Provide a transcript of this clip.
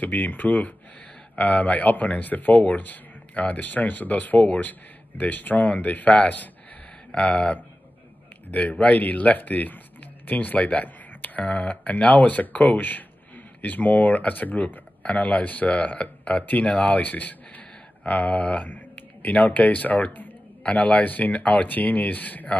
To be improved. My opponents, the forwards, the strengths of those forwards, they strong, they fast, they righty, lefty, things like that. And now as a coach, it's more as a group, analyze a team analysis. In our case, our analyzing our team is